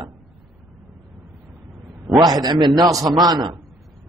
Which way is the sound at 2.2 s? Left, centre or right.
Right.